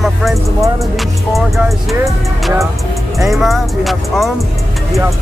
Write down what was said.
My friends in Ireland, these four guys here. We have Ama, we have Om, we have